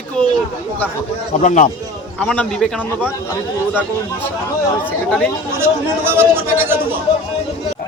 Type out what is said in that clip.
উপকার হবে। আপনার নাম? আমার নাম বিবেকানন্দ বাগ, আমি পূর্ব দাকোপ সেক্রেটারি।